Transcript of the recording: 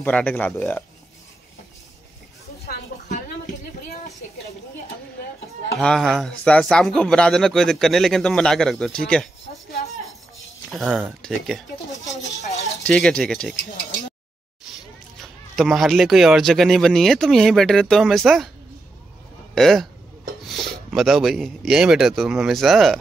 पराठे खिला दो यार। हाँ हाँ, शाम को बना देना, कोई दिक्कत नहीं, लेकिन तुम बना के रख दो, ठीक है? हाँ ठीक है, ठीक है, ठीक है, ठीक है। तुम्हारे लिए कोई और जगह नहीं बनी है, तुम यहीं बैठे रहते हो हमेशा? ए? बताओ भाई, यहीं बैठे रहते हो तुम हमेशा?